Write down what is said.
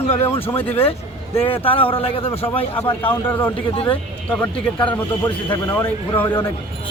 এমন সময় দিবে যে তাড়াহুড়া লাগে যাবে সবাই, আবার কাউন্টারে যখন টিকিট দিবে তখন টিকিট কাটার মতো পরিস্থিতি থাকবে না, অনেক ঘোরাঘুরি অনেক।